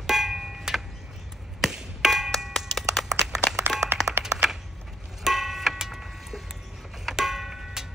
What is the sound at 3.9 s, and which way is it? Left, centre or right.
Clapping, right.